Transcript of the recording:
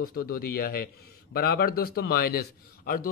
दोस्तों 2 दिया है, बराबर दोस्तों माइनस। और।